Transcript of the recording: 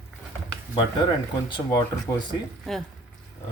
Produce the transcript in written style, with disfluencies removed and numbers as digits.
Butter and కొంచెం water పోసి.